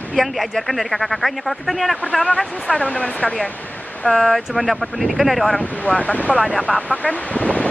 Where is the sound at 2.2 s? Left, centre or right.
Left.